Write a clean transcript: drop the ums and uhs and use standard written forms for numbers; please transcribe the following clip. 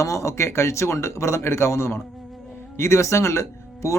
ഒക്കെ കഴിച്ചുകൊണ്ട് വ്രതം എടുക്കാവുന്നതുമാണ്. ഈ ദിവസങ്ങളിൽ.